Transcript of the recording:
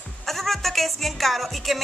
Otro producto que es bien caro y que me